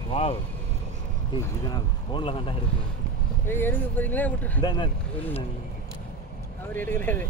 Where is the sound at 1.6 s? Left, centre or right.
Centre.